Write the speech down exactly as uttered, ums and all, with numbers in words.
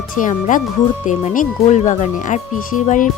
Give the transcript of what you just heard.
আমরা ঘুরতে, মানে গোলবাগানে। আর পিসির বাড়ির।